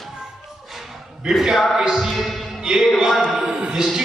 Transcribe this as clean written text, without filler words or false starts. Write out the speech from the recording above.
Beta casein A1 history.